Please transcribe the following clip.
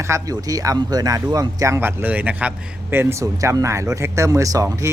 นะครับอยู่ที่อำเภอนาด้วงจังหวัดเลยนะครับ เป็นศูนย์จำหน่ายรถแทรกเตอร์มือสองที่